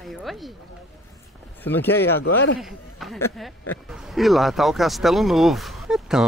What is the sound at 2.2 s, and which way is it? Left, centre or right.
Speech, left.